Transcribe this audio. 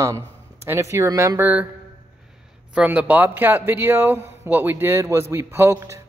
And if you remember from the Bobcat video, what we did was we poked